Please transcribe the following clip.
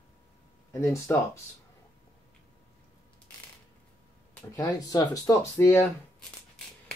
And then stops. Okay, so if it stops there,